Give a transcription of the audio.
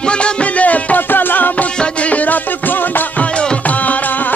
من ملي ڪو سلام سڄي رات ڪونه آيو آرام.